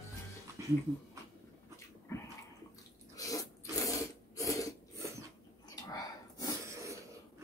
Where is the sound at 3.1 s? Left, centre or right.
Centre.